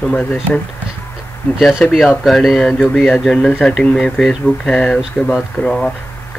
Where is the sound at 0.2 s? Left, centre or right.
Left.